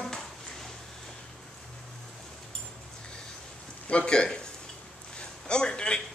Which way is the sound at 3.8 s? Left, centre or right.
Left.